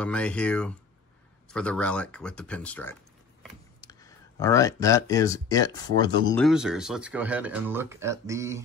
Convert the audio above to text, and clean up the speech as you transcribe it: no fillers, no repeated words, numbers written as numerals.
LeMahieu for the relic with the pinstripe. All right, that is it for the losers. Let's go ahead and look at the